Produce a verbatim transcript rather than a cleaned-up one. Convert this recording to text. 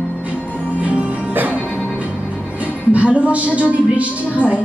ভালোবাসা যদি বৃষ্টি হয়।